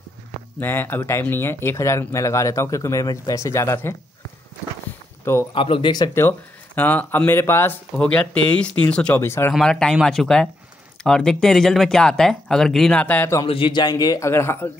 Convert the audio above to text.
मैं अभी टाइम नहीं है, 1000 मैं लगा देता हूँ क्योंकि मेरे में पैसे ज़्यादा थे। तो आप लोग देख सकते हो अब मेरे पास हो गया 23,324 और हमारा टाइम आ चुका है। और देखते हैं रिजल्ट में क्या आता है। अगर ग्रीन आता है तो हम लोग जीत जाएंगे, अगर।